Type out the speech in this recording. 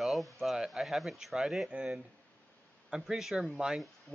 But I haven't tried it, and I'm pretty sure